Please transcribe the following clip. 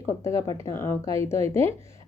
కొత్తగా పట్టిన ఆవకాయతో అయితే.